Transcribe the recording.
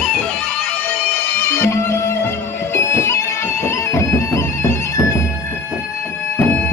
(no speech)